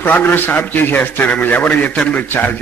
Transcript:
Progress of చేసేస్తున్నారు. ఎవరు ఇతరులు.